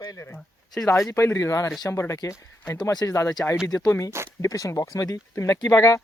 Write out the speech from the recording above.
शशी दादाची पहिली रील राहणार आहे 100%. आणि तुम्हाला शशी दादाची ID देतो मी डिस्क्रिप्शन बॉक्समध्ये, तुम्ही नक्की बघा.